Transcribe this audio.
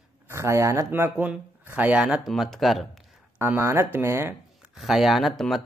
खयानत मकुन, खयानत मत कर। अमानत में खयानत मत।